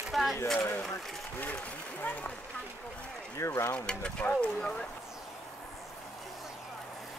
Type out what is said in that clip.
We year round in the park.